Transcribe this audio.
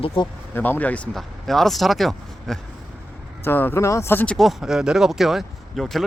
놓고 마무리하겠습니다. 예, 알아서 잘할게요. 예. 자, 그러면 사진 찍고 내려가 볼게요. 요 갤러리.